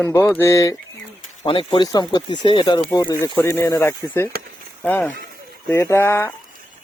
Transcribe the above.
শুনবো যে অনেক পরিশ্রম করতেছে, এটার উপর এই যে খড়ি নিয়ে এনে রাখতেছে। হ্যাঁ, তো এটা।